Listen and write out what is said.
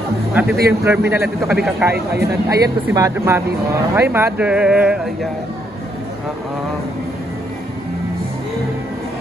At ito yung terminal at dito kami kakain ngayon. At ayan po si Mother Mami. Oh. Hi, Mother! Ayan. Oo.